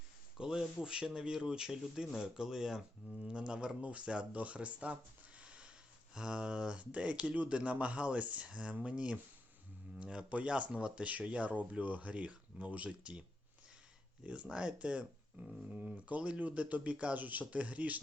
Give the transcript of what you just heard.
Коли я був ще невіруючою людиною, коли я не навернувся до Христа, деякі люди намагались мені пояснювати, що я роблю гріх у житті. І знаєте, коли люди тобі кажуть, що ти грішник,